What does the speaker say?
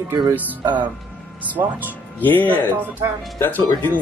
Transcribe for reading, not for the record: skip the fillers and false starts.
Guru swatch. Yeah, all the time. That's what we're doing.